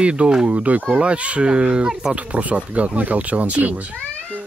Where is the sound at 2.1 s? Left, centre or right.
Right.